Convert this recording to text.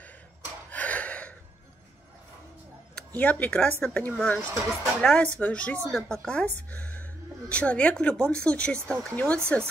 Я прекрасно понимаю, что, выставляя свою жизнь на показ, человек в любом случае столкнется с